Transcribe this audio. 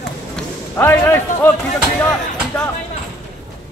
はい、ナイス。お、効いた効いた効いた。